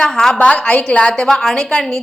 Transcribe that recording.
हा भाग ऐकला तेव्हा अनेकांनी.